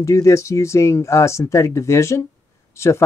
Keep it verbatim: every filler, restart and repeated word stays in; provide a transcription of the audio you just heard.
Do this using uh, synthetic division. So if